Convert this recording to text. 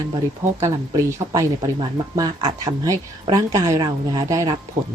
บริโภคกะหล่ำปลีเข้าไปในปริมาณมากๆ อาจทำให้ร่างกายเรานะคะได้รับผล